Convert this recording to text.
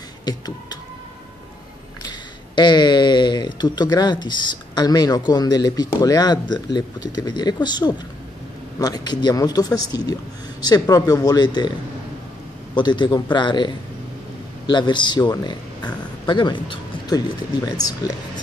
È tutto. È tutto gratis, almeno con delle piccole ad, le potete vedere qua sopra. Non è che dia molto fastidio. Se proprio volete, potete comprare la versione a pagamento e togliete di mezzo le ad.